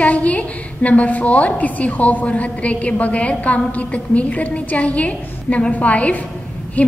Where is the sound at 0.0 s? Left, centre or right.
Left.